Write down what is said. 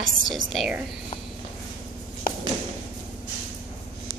Is there.